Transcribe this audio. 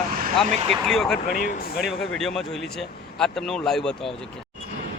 આ મેં કેટલી વખત, ઘણી ઘણી વખત વિડીયોમાં જોયેલી છે. આ તમને હું લાઈવ બતાવું જગ્યા.